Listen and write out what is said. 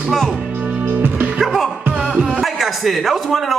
Slow. Come on. Like I said, that was one of